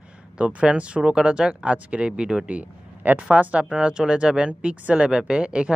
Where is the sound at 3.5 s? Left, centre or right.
Right.